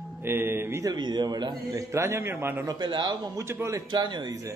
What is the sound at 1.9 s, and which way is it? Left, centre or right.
Speech, right.